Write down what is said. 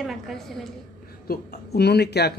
Uncle से मिली। तो उन्होंने क्या?